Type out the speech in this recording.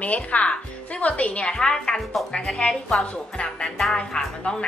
มตรค่ะ ซึ่งปกติเนี่ยถ้าการตกการกระแทกที่ความสูงขนาดนั้นได้ค่ะ มันต้องห